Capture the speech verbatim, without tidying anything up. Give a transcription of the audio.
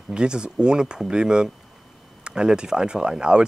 geht es ohne Probleme relativ einfach, einen Arbeits-